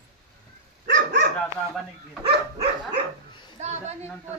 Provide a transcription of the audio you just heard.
दाबाने घेतो. दाबाने. नंतर.